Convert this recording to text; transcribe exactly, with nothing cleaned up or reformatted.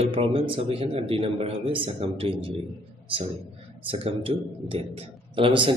Problems হবে এখানে, আর D number হবে succumb to injury, sorry, succumb to death. তাহলে আমরা।